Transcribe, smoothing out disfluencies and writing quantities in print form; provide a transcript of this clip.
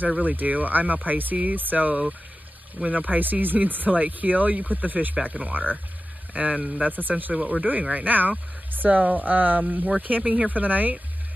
I really do. I'm a Pisces, so when a Pisces needs to like heal, you put the fish back in water. And that's essentially what we're doing right now. So we're camping here for the night.